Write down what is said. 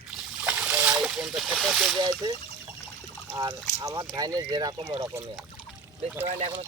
প্রায় 50-60 কেজি আছে। আর আমার ধাইনে যেরকম ওরকমই আছে, বেশি হয়নি এখনো।